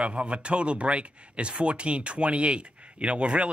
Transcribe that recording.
Of a total break is 1428. You know, we've really